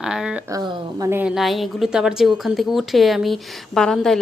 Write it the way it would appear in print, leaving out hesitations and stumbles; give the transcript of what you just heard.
আর মানে নাই। এগুলোতে আবার যে ওখান থেকে উঠে আমি বারান্দায়।